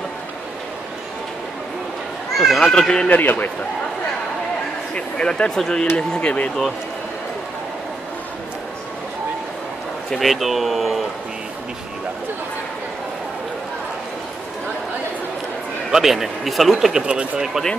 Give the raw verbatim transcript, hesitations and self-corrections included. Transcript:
Cos'è? Un'altra gioielleria questa? Sì, è la terza gioielleria che vedo che vedo qui di fila. Va bene, vi saluto che provo a entrare qua dentro.